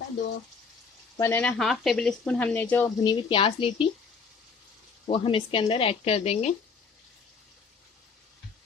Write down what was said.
1.5 table spoon हमने जो भुनी हुई प्याज ली थी वो हम इसके अंदर ऐड कर देंगे।